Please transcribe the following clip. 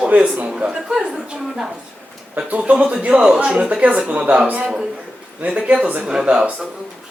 Висновка. Таке законодавство. Так то в тому то діло, що не таке законодавство. Не таке то законодавство.